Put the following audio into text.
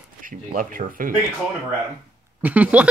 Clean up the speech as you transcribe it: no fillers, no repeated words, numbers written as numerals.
She left her food. Make a clone of her, Adam. What?